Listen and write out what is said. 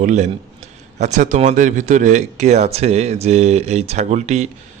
বললেন, আচ্ছা, তোমাদের ভিতরে কে আছে যে এই ছাগলটি